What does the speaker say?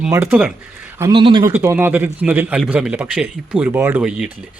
മടുത്തതാണ്. അന്നൊന്നും നിങ്ങൾക്ക് തോന്നാതിരുന്നതിൽ അത്ഭുതമില്ല. പക്ഷേ ഇപ്പോൾ ഒരുപാട് വൈകിട്ടില്ലേ?